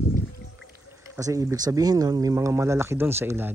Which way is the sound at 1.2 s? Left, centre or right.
Centre.